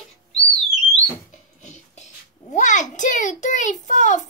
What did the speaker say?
1, 2, 3, 4.